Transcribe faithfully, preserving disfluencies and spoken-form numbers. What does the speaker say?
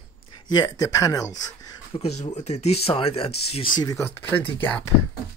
Yeah, the panels, because the, this side, as you see, we got plenty gap.